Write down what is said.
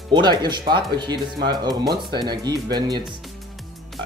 Oder ihr spart euch jedes Mal eure Monster-Energie, wenn jetzt